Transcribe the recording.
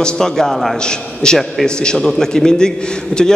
Gálás zseppénzt is adott neki mindig, úgyhogy.